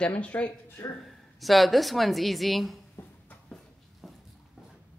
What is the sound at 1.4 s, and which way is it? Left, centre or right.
Speech, centre.